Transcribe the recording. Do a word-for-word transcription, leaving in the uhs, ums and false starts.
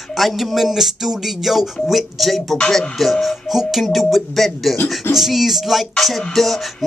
I am in the studio with Jay Beretta. Who can do it better? Cheese like cheddar.